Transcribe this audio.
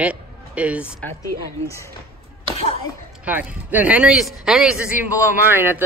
It is at the end. Hi. Hi. Then Henry's is even below mine at the.